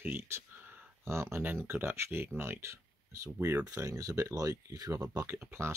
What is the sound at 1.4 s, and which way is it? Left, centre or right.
Speech, right.